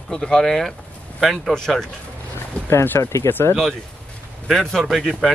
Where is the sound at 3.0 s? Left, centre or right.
Left.